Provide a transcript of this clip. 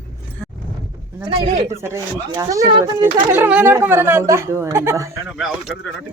ನಮ್ಮ secretary sir ಸುಮ್ಮನೆ ಹೋಗ್ ಬಂದ್ವಿ ಸರ್, ಎಲ್ರ ಮನೆ ನೋಡ್ಕೊಂಡ್ ಬರೋಣ ಅಂತ. ಹೋಗಿದ್ದು ಅಂತ. ಅವ್ರು ಕರೆದ್ರೆ.